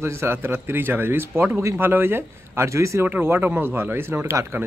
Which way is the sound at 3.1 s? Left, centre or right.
Right.